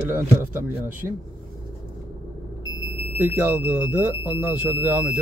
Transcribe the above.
Şöyle ön taraftan bir yanaşayım. İlk algıladı. Ondan sonra devam ediyor.